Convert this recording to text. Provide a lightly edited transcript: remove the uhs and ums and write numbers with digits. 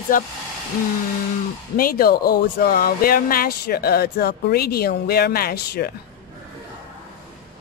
The middle of the wire mesh, the grading wire mesh.